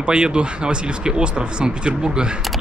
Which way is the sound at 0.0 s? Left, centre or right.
Right.